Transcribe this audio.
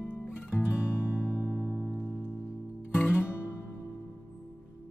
(no speech)